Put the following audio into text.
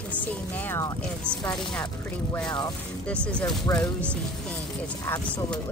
You can see now it's budding up pretty well. This is a rosy pink. It's absolutely